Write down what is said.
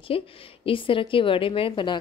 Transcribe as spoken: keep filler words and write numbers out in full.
देखिए इस तरह के वड़े मैं बना।